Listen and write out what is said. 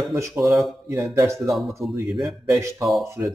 Yaklaşık olarak yine derste de anlatıldığı gibi 5 tau sürede.